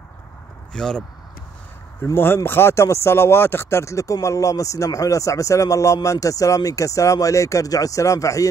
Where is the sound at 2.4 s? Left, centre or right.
Left.